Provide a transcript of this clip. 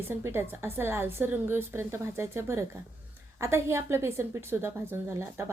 बेसन पिठाचा असा लालसर रंग येऊसपर्यंत भाजायचं बरं का. आता हे आपलं बेसन पीठसुद्धा भाजून झालं. आता.